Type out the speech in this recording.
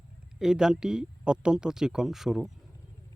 এই ধানটি অত্যন্ত চিকন সরু।